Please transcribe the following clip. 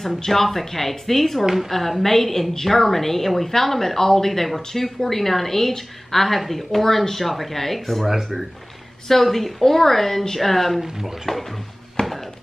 Some Jaffa cakes. These were made in Germany, and we found them at Aldi. They were $2.49 each. I have the orange Jaffa cakes. The raspberry. So the orange, I'm gonna let you open them.